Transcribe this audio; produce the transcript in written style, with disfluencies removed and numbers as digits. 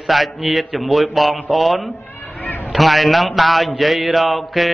សាច់ញាតិជាមួយបងប្អូន ថ្ងៃហ្នឹងដើរនិយាយរកគេ។